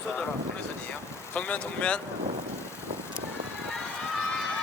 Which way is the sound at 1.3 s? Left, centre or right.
Left.